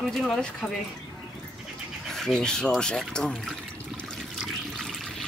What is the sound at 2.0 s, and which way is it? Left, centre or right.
Speech, centre.